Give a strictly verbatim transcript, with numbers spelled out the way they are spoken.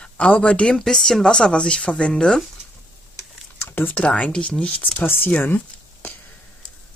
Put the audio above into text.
Aber bei dem bisschen Wasser, was ich verwende, dürfte da eigentlich nichts passieren.